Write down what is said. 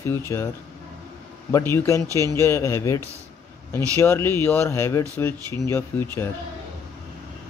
Future, but you can change your habits, and surely your habits will change your future.